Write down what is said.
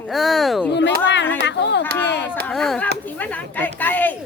เออ มือไม่ว่างนะคะ โอเค เออ ที่มานั่งไกลๆ